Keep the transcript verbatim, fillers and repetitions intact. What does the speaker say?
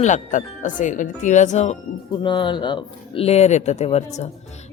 लागतात असे, म्हणजे तिळाचं पूर्ण लेअर येतं ते वरचं.